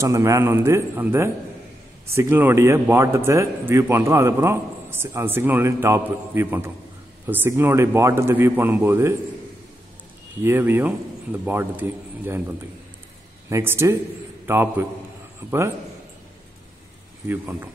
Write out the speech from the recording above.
அந்த மேன் வந்து அந்த சிக்னலோடைய பாட்டத்தை வியூ பண்ணுறோம். அதுக்கப்புறம் அந்த சிக்னலோடைய டாப்பு வியூ பண்ணுறோம். இப்போ சிக்னலோடைய பாட்டத்தை வியூ பண்ணும்போது ஏவையும் இந்த பாட்டத்தையும் ஜாயின் பண்ணுறீங்க. நெக்ஸ்ட்டு டாப்பு அப்போ வியூ பண்ணுறோம்.